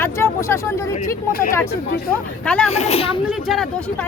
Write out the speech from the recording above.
রাজ্য প্রশাসন যদি ঠিক মতো চার্জশিট দিত, তাহলে আমাদের কামদুনির যারা দোষী।